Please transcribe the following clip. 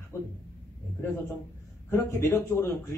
하거든요. 예, 그래서 좀 그렇게 매력적으로 좀.